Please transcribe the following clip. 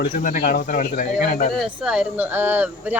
പൊളിച്ചെന്ന് തന്നെ കാണുമ്പോൾ തന്നെ മനസ്സിലായി. എങ്ങനെ ഭയങ്കര രസമായിരുന്നു.